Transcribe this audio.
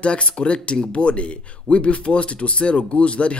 Tax Collecting Body will be forced to sell goods that